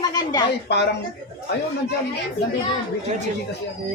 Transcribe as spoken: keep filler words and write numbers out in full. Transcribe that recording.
Maganda. Ay, parang, ayun, nandyan. Nandun, busy-busy kasi ako.